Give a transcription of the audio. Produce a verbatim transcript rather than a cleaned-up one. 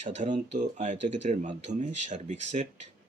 সাধারণত আয়তক্ষেত্রের মাধ্যমে সার্বিক সেট।